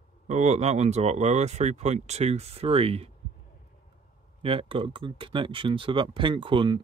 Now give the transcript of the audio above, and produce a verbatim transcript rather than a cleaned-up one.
Oh, look, that one's a lot lower, three point two three. Yeah, got a good connection. So that pink one